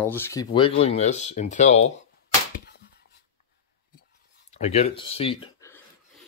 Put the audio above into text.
I'll just keep wiggling this until I get it to seat.